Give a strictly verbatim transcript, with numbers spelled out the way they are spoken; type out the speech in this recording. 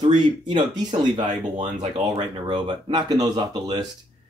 Three, you know, decently valuable ones like All Right Narova, knocking those off the list.